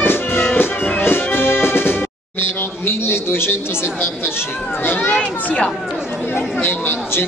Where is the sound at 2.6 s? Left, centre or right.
Left.